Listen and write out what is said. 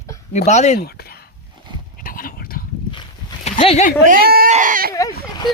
నీ బాధ ఏంది? ఏయ్, ఏయ్, ఏయ్.